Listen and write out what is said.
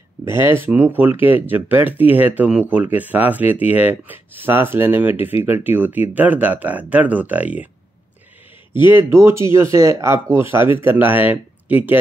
भैंस मुंह खोल के जब बैठती है तो मुंह खोल के सांस लेती है, सांस लेने में डिफ़िकल्टी होती है, दर्द आता है, दर्द होता है। ये दो चीज़ों से आपको साबित करना है कि क्या।